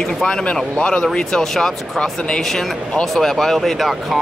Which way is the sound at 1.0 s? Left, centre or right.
Centre.